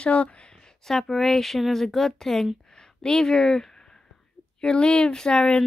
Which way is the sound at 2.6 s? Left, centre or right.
Centre.